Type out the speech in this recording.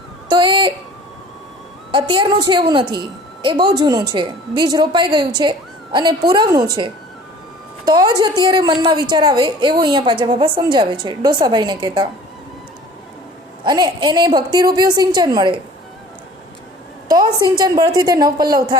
તો એ અત્યારનું છે એવું નથી, એ બહુ જૂનું છે, બીજ રોપાઈ ગયું છે અને પૂરવનું છે, તો જ અત્યારે મનમાં વિચાર આવે એવું અહીંયા પાછા બાબા સમજાવે છે ડોસાભાઈને કહેતા. અને એને ભક્તિરૂપી સિંચન મળે તો સિંચન બળથી તે નવપલ્લવ થાય.